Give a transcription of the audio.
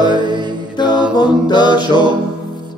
Bei der Wanderschaft.